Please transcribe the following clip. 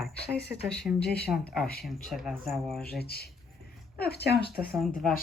Tak, 688 trzeba założyć. No wciąż to są dwa.